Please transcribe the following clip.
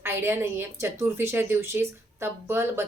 Idea नाही आहे. चतुर्थीच्या दिवशीच तब्बल.